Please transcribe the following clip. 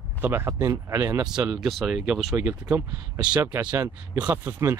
طبعا حاطين عليها نفس القصة اللي قبل شوي قلت لكم، الشبك عشان يخفف من.